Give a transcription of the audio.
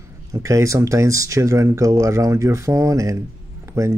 Okay, sometimes children go around your phone, and when